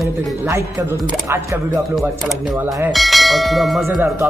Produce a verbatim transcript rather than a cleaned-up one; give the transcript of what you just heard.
लगे तो लाइक कर दो, क्योंकि आज का वीडियो आप लोगों को अच्छा लगने वाला है और पूरा मजेदार। तो।